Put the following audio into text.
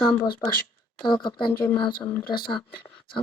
Bozbaş. Dal qapıdan girməlisən, müdirə salam verməlisən.